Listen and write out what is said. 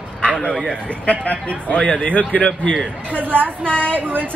Oh no, yeah. Oh yeah, they hook it up here. Because last night we went to